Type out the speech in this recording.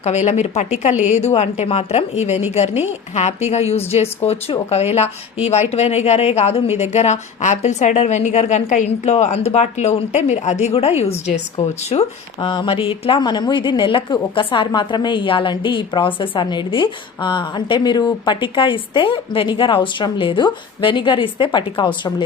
ఒకవేళ మీరు పటిక లేదు అంటే మాత్రం ఈ వెనిగర్ని హ్యాపీగా యూజ్ చేసుకోవచ్చు. ఒకవేళ ఈ వైట్ వెనిగరే కాదు, మీ దగ్గర Apple cider vinegar కనుక ఇంట్లో అందుబాటులో ఉంటే మీరు అది కూడా యూజ్ చేసుకోవచ్చు. మరి ఇట్లా మనము ఇది నెలకు ఒక్కసారి మాత్రమే ఇవ్వాలండి ఈ ప్రాసెస్ అనేది. అంటే మీరు పటిక ఇస్తే వెనిగర్ అవసరం లేదు, వెనిగర్ ఇస్తే పటిక అవసరం లేదు.